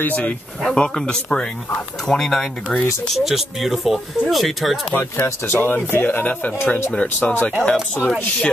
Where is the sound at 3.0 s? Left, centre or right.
Centre.